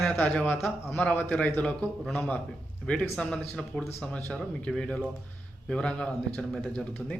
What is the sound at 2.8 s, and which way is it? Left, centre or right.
Speech, centre.